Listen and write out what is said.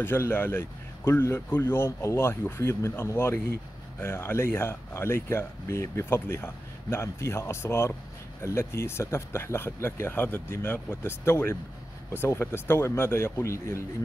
يتجلى عليك. كل يوم الله يفيض من أنواره عليك بفضلها. نعم، فيها أسرار التي ستفتح لك هذا الدماغ وتستوعب، وسوف تستوعب ماذا يقول الإمام.